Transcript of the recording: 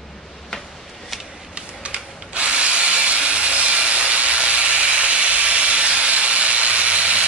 (no speech)